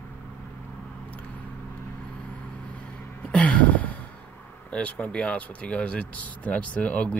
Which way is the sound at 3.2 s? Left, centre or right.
Centre.